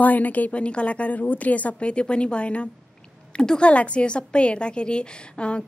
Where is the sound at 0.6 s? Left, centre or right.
Left.